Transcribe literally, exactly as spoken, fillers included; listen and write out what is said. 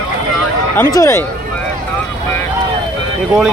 अमचूर है। ये गोली।